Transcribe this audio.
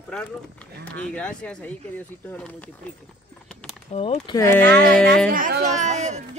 Comprarlo. Y gracias ahí, que Diosito se lo multiplique. Ok. Gracias a todos.